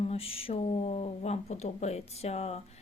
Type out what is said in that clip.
Що вам подобається.